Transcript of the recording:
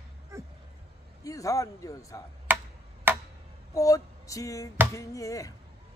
이산 저산 꽃이 피니.